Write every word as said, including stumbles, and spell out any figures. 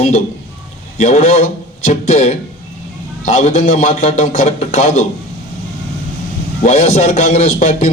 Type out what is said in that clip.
ముందు ఎవడో చెప్తే ఆ విధంగా మాట్లాడడం కరెక్ట్ కాదు. వైఎస్ఆర్ కాంగ్రెస్ పార్టీ.